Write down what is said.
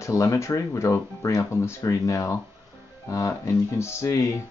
Telemetry, which I'll bring up on the screen now, and you can see